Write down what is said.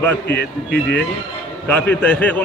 बात कीजिए। काफ़ी तहक़ीक़।